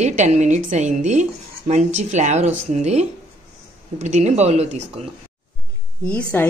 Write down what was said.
10 minutes అయింది, మంచి flavour వస్తుంది. ఇప్పుడు దీన్ని బౌల్లో తీసుకుందాం. ఈ సైజ్.